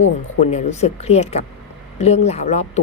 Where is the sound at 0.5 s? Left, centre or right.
Left.